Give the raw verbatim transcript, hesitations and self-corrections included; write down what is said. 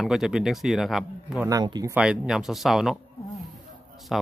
ก็จะเป็นจังซี่นะครับ ก็นั่งผิงไฟยามเช้าๆเนาะ เช้า